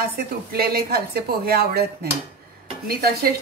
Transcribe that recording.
असे तुटलेले खालचे पोहे आवडत नाही, मी तसेच.